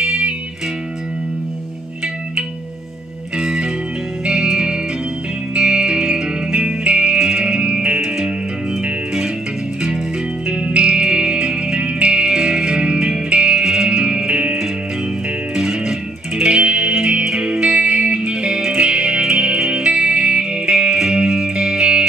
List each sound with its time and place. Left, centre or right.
0.0 s music: centre
3.4 s music: centre
10.5 s music: right